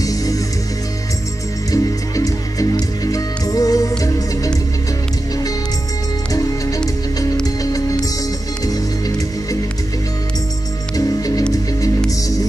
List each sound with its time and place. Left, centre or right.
0.0 s music: left
1.7 s music: left
7.4 s music: left
11.0 s music: left